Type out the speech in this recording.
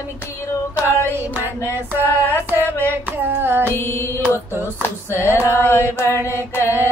की रुखाली मन्नै सास बैठाई, वो तो सुसरा ए बण के।